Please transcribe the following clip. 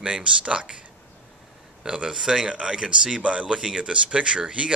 Name stuck. Now the thing I can see by looking at this picture, he